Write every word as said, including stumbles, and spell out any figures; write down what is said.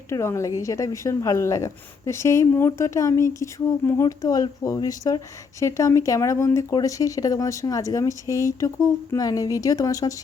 একটু রঙ লাগিয়ে, সেটা ভীষণ ভালো লাগে। তো সেই মুহূর্তটা আমি কিছু মুহূর্ত অল্প বিস্তর সেটা আমি ক্যামেরাবন্দি করেছি, সেটা তোমাদের সঙ্গে আজকে আমি সেইটুকু মানে ভিডিও তোমাদের সঙ্গে।